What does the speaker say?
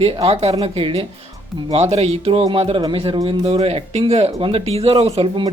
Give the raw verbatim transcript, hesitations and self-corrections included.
ಆ ಕಾರಣಕ್ಕೆ ಹೇಳಿ ಮಾತ್ರ ಇದ್ರ ಮಾತ್ರ ರಮೇಶ್ ಅರವಿಂದ್ ಅವರ ಆ್ಯಕ್ಟಿಂಗ್ ಒಂದು ಟೀಸರ್ ಸ್ವಲ್ಪ.